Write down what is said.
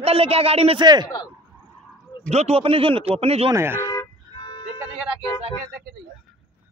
लेके आ गाड़ी में से। जो तू अपने जोन है यार। देख के राकेश, राकेश देख के।